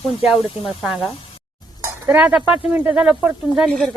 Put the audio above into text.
कोणची आवडती मला सांगा. तर आता 5 मिनिटं झालं परतून झाली बरं का.